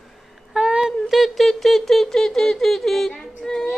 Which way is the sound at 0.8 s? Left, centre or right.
Centre.